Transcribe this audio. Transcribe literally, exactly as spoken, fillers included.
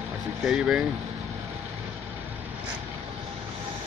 Así que ahí ven.